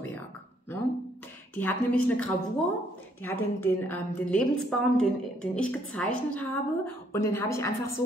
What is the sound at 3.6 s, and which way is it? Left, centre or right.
A woman's voice, centre.